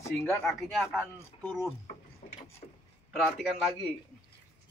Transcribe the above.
Sehingga kakinya akan turun. Perhatikan lagi.